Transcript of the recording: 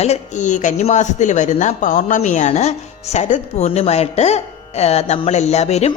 ഈ കന്നിമാസത്തിൽ വരുന്ന പൗർണമിയാണ് ശരത് പൂർണിമയായിട്ട് നമ്മളെല്ലാവരും